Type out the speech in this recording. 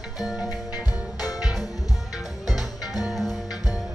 (no speech)